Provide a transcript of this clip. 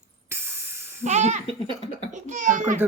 కొంచెం.